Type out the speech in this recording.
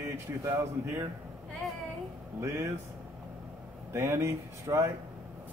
H2000 here. Hey. Liz, Danny Strike.